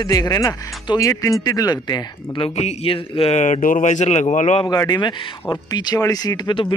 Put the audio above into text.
देख रहे हैं ना, तो ये टिंटेड लगते हैं, मतलब कि ये डोर वाइजर लगवा लो आप गाड़ी में, और पीछे वाली सीट पे तो।